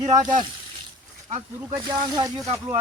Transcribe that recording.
રાત આજ પૂરું કરી દેવાનું છે. આજે કાપલું.